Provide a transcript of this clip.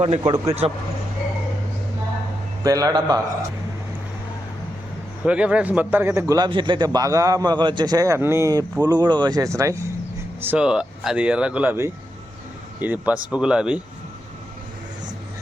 నీ కొడుకు ఇచ్చిన పిల్లడబ్బా. ఓకే ఫ్రెండ్స్, మొత్తానికి అయితే గులాబీ చెట్లు అయితే బాగా మొలకలు వచ్చేసాయి. అన్ని పూలు కూడా కోసేస్తున్నాయి. సో అది ఎర్ర గులాబీ, ఇది పసుపు గులాబీ.